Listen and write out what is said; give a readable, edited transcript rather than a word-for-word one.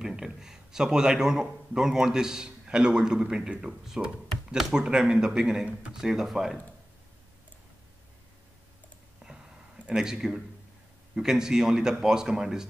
Printed. Suppose I don't want this hello world to be printed too. So just put rem in the beginning, save the file and execute. You can see only the pause command is